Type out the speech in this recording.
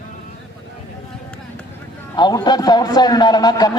అవుటర్స్ out side ఉండాలన్నా.